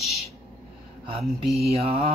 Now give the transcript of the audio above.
I'm beyond.